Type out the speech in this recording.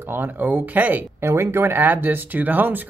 On OK. And we can go and add this to the home screen.